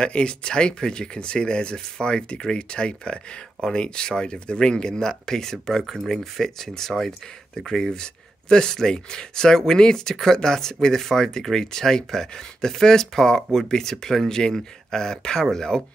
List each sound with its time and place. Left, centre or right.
0.0 s speech: centre